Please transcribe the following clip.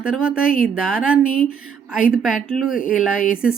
తర్వాత ఈ దారాన్ని 5 ప్యాట్లు ఇలా వేసేసి.